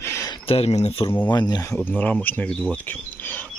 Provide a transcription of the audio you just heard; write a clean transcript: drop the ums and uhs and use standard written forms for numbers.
Терміни формування однорамочних відводків.